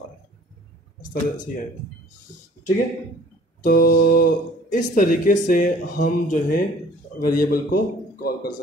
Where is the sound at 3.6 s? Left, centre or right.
Left.